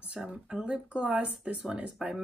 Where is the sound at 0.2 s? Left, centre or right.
Centre.